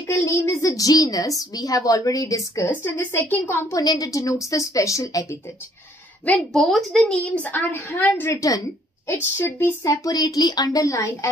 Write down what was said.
Name is the genus, we have already discussed, and the second component, it denotes the special epithet. When both the names are handwritten, it should be separately underlined.